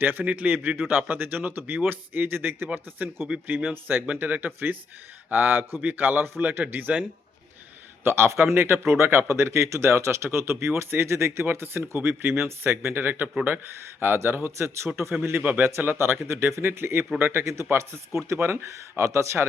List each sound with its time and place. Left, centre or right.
0.0 s a man's voice: right
2.6 s a man's voice: right
8.0 s a man's voice: right
17.7 s speech: right